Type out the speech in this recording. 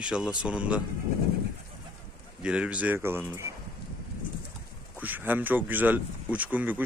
İnşallah sonunda gelir bize yakalanır. Kuş hem çok güzel uçkun bir kuş.